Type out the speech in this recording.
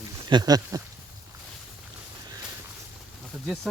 आता जे.